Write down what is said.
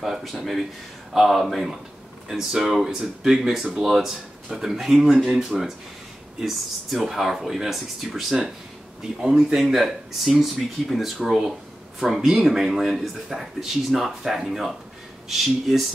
5% maybe, mainland. And so it's a big mix of bloods, but the mainland influence is still powerful, even at 62%. The only thing that seems to be keeping this girl from being a mainland is the fact that she's not fattening up. She is